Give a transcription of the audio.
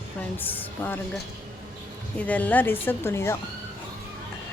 Friends பாருங்கள், இதெல்லாம் reserve துணி தான்.